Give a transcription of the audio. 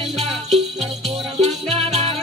కర్పూర మంగళ.